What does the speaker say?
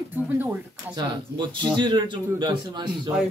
두 분도 가셔야지. 자, 뭐 취지를 좀 말씀하시죠.